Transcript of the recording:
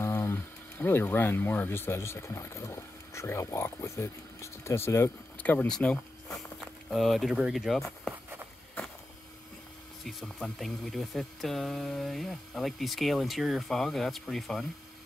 I really run more of just a kind of like a little trail walk with it, just to test it out. It's covered in snow. Did a very good job. See some fun things we do with it. Yeah, I like the scale interior fog. That's pretty fun.